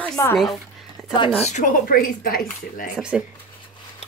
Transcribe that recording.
Sniff. Let's have a look. Strawberries, basically. Let's have a sniff.